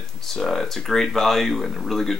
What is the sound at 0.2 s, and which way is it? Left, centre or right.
Speech, centre.